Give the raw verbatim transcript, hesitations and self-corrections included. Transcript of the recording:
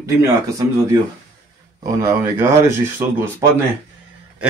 Dimnjak kad sam izvadio ona, one gareži što odgovor spadne. E,